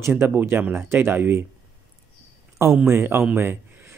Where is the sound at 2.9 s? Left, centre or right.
Right.